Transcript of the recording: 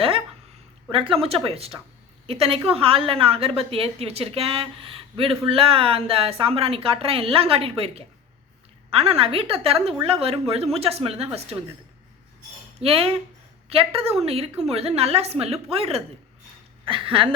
ஒரு இடத்துல மூச்சை போய் வச்சுட்டான். இத்தனைக்கும் ஹாலில் நான் அகர்பத்தி ஏற்றி வச்சுருக்கேன், வீடு ஃபுல்லாக அந்த சாம்பிராணி காட்டுறேன், எல்லாம் காட்டிட்டு போயிருக்கேன். ஆனால் நான் வீட்டை திறந்து உள்ளே வரும்பொழுது மூச்சா ஸ்மெல்லு தான் ஃபஸ்ட்டு வந்தது. ஏன்? கெட்டது ஒன்று இருக்கும் பொழுது நல்ல ஸ்மெல்லு போயிடுறது. அந்த